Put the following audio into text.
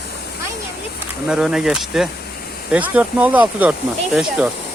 Ömer öne geçti. 5-4 mü oldu, 6-4 mü? 5-4.